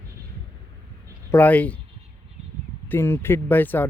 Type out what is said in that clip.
প্রায় 3 feet by 4।